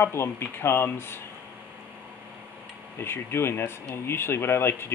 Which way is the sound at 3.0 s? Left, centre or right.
Left.